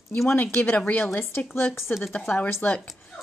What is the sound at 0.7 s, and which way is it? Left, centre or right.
Speech, left.